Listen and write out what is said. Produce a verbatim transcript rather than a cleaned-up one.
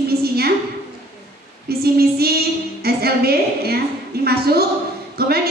Misinya, visi misi S L B ya, ini masuk. Kemudian.